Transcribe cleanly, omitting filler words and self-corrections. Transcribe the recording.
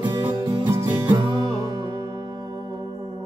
To go.